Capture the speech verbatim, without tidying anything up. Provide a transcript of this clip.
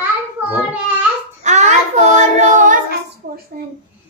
R for S, R for rose, S for sun.